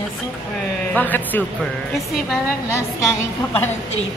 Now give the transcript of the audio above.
Super. Bakit super? Kasi parang last kain ko parang 3.